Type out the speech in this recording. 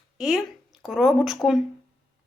І коробочку.